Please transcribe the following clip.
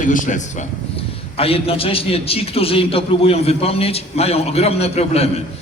Tego śledztwa. A jednocześnie ci, którzy im to próbują wypomnieć, mają ogromne problemy.